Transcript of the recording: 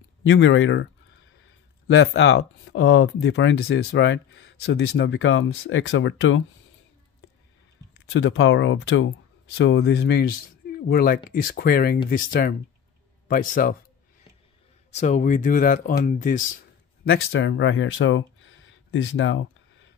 numerator left out of the parentheses, right? So this now becomes x over 2 to the power of 2. So this means we're like squaring this term by itself. So we do that on this next term right here. So this now